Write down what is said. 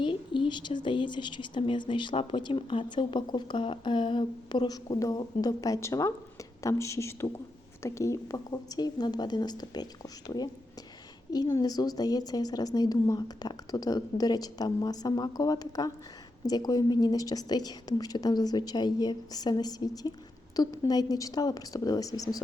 І ще, здається, щось там я знайшла потім. А це упаковка порошку до печива. Там 6 штук в такій упаковці, вона 2,95 коштує. І на низу, здається, я зараз знайду мак. Так, тут, до речі, там маса макова така, з якою мені не щастить, тому що там зазвичай є все на світі. Тут навіть не читала, просто подивилася.